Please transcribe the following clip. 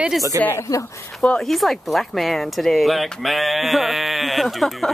It is sad. No. Well, he's like black man today. Black man.